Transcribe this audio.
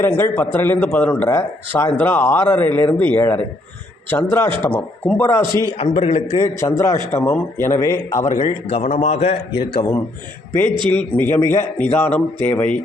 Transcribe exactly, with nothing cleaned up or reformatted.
நேரங்கள் பத்தரைலேருந்து பதினொன்றரை, சாயந்தரம் ஆறரைலேருந்து ஏழரை. சந்திராஷ்டமம். கும்பராசி அன்பர்களுக்கு சந்திராஷ்டமம். எனவே அவர்கள் கவனமாக இருக்கவும். பேச்சில் மிக மிக நிதானம் தேவை.